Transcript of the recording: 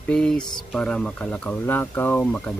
Space para makalakaw-lakaw,